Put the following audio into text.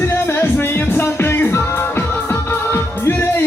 Bilemez miyim sandın? Yüreğim.